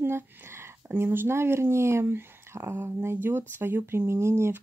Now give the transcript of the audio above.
Не нужна, вернее, найдет свое применение в